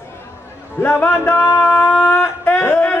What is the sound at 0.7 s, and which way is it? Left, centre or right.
Speech, left.